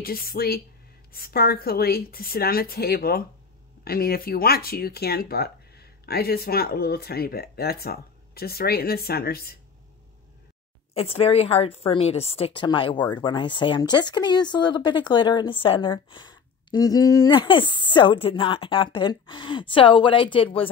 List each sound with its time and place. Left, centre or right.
0.0 s speech: left
11.0 s speech: left